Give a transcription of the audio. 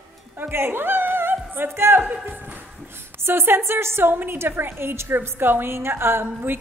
Okay. What? Let's go. So since there's so many different age groups going, we